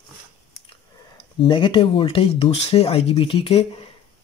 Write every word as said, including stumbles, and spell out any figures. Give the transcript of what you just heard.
Negative voltage दूसरे आई G B T के।